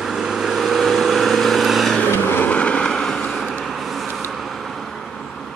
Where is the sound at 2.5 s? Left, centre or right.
Left.